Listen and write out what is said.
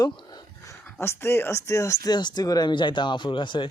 আস্তে আস্তে আস্তে আস্তে করে আমি যাইতাম আপুর কাছে।